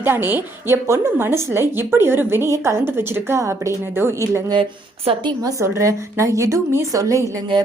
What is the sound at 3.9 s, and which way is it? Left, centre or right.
Speech, right.